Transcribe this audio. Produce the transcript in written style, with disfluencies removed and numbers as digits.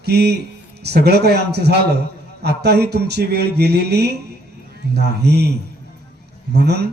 की सगळं काही आमचं झालं, आताही तुमची वेळ गेलेली नाही. म्हणून.